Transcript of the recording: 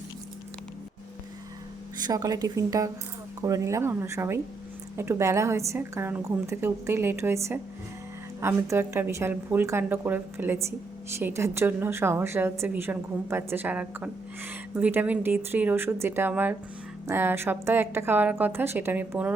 সকালে টিফিনটা করে নিলাম আমরা সবাই। একটু বেলা হয়েছে, কারণ ঘুম থেকে উঠতেই লেট হয়েছে। আমি তো একটা বিশাল ভুল কাণ্ড করে ফেলেছি, সেইটার জন্য সমস্যা হচ্ছে, ভীষণ ঘুম পাচ্ছে সারাক্ষণ। ভিটামিন D3-র ওষুধ যেটা আমার সপ্তাহে একটা খাওয়ার কথা, সেটা আমি 15